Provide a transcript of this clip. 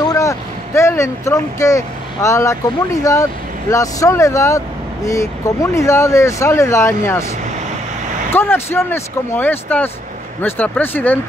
Del entronque a la comunidad La Soledad y comunidades aledañas. Con acciones como estas, nuestra presidenta